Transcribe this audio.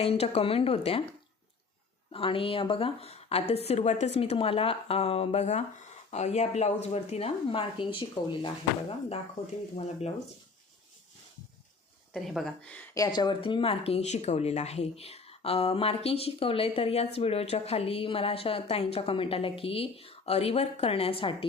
ताईंच्या comment होत्या आणि बघा, आता सुरुवातच मी तुम्हाला बघा, या ब्लाऊजवरती ना मार्किंग शिकवलेलं आहे. बघा, दाखवते मी तुम्हाला ब्लाऊज. तर हे बघा, याच्यावरती मी मार्किंग शिकवलेलं आहे. मार्किंग शिकवलं आहे तर याच व्हिडिओच्या खाली मला अशा ताईंच्या कमेंट आल्या की अरीवर्क करण्यासाठी.